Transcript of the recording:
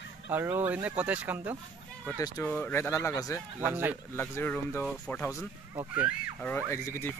Aru ene cottage khan tu? Cottage tu rate alag alag ase. One night. Luxury room tu 4000. Okay. Aru executive.